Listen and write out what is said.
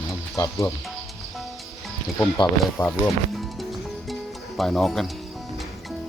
ภาพรวม เดี๋ยวผมพาไปเลยภาพรวม ภายนอกกัน